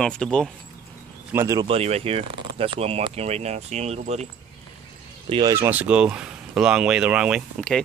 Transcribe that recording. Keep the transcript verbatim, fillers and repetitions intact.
Comfortable. It's my little buddy right here. That's who I'm walking right now. See him, little buddy? But he always wants to go the long way, the wrong way. Okay.